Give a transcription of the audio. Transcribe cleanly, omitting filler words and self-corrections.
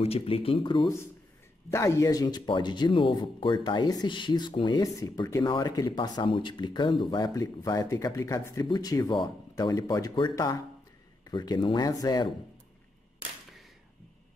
Multiplica em cruz. Daí a gente pode, de novo, cortar esse x com esse, porque na hora que ele passar multiplicando, vai ter que aplicar distributivo, ó. Então, ele pode cortar, porque não é zero.